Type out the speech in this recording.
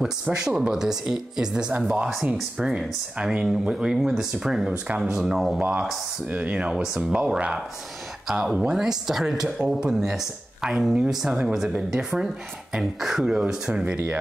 What's special about this is this unboxing experience. I mean, even with the Suprim, it was kind of just a normal box, you know, with some bubble wrap. When I started to open this, I knew something was a bit different, and kudos to Invidia.